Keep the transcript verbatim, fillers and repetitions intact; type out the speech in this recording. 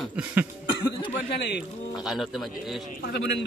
Coba cale. Makan teh mah jeis. Pas meneng.